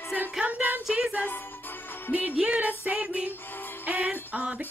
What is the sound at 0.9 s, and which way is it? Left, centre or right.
Music, centre.